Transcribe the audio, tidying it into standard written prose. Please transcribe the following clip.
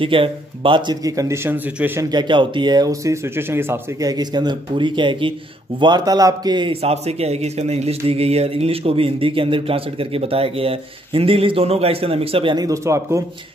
ठीक है, बातचीत की कंडीशन, सिचुएशन क्या क्या होती है, उसी सिचुएशन के हिसाब से क्या है कि इसके अंदर पूरी क्या है कि वार्तालाप के हिसाब से क्या है कि इसके अंदर इंग्लिश दी गई है और इंग्लिश को भी हिंदी के अंदर ट्रांसलेट करके बताया गया है। हिंदी इंग्लिश दोनों का इसके अंदर मिक्सअप, यानी कि दोस्तों आपको।